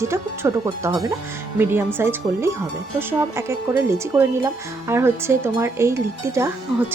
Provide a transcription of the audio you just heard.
খুব ছোট করতে হবে না, মিডিয়াম সাইজ করলেই হবে। তো সব এক এক করে লেচি করে নিলাম। আর হচ্ছে তোমার এই লিট্টিটা হচ্ছে।